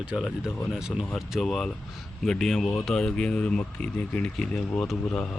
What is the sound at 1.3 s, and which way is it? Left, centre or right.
A man's voice, centre.